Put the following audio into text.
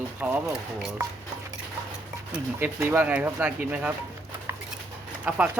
พร้อมโอ้โห FC ว่าไงครับ น่ากินไหมครับ อ่ะฝาก